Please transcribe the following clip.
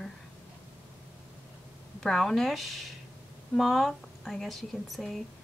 Brownish mauve, I guess you can say.